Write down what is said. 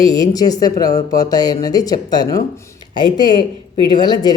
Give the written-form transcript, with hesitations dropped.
ఏం చేస్తే పోతాయి అన్నది చెప్తాను. అయితే వీటి వల్ల.